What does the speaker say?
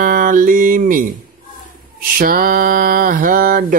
Alimi. Syahada.